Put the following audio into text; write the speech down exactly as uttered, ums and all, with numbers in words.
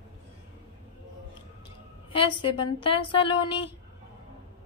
ऐसे बनता है सलोनी।